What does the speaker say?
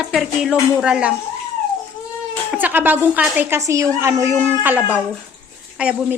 Per kilo, mura lang. At saka bagong katay kasi yung ano, yung kalabaw. Kaya bumili.